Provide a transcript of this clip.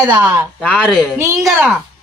யாரு? நீங்க தான்.